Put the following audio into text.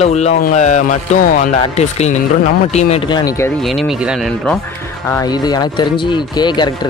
உள்ளவங்க மட்டும் அந்த ஆக்டிவ் ஸ்கில் நின்றும், நம்ம டீம்மேட்டுக்கெலாம் நிற்காது, எனிமிக்கு தான் நின்றோம். இது எனக்கு தெரிஞ்சு கே கேரக்டர்.